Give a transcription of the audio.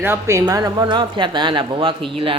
တော့ ပင်ပန်းတယ်ပေါ့နော်။ ဖြတ်သန်းရတာ ဘဝခရီးလမ်း။